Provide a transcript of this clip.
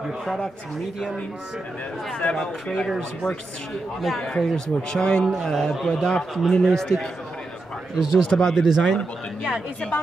Your products, mediums that are creators works, make creators work shine, to adapt, minimalistic. It's just about the design. Yeah, it's about.